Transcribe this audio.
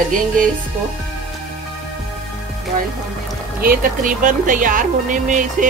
लगेंगे इसको बॉयल होने में। ये तकरीबन तैयार होने में इसे।